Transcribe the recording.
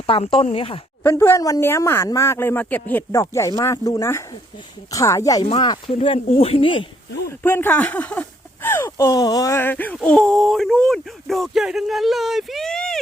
ตามต้นนี้ค่ะ เพื่อนๆวันนี้หมานมากเลยมาเก็บเห็ดดอกใหญ่มากดูนะ ขาใหญ่มากเพื่อนๆอุ้ยนี่ เพื่อนค่ะ โอ้ยโอ้ยนู่น ดอกใหญ่ทั้งนั้นเลยพี่